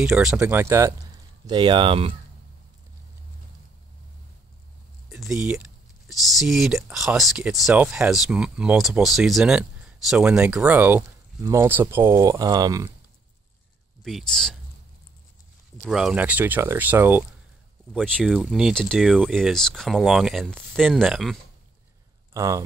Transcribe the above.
Or something like that. The seed husk itself has multiple seeds in it, so when they grow, multiple beets grow next to each other. So what you need to do is come along and thin them.